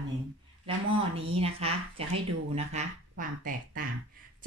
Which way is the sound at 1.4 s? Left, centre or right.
Centre.